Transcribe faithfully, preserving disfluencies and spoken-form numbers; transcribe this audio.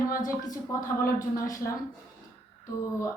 মাঝে কিছু কথা বলার জন্য আসলাম। তো।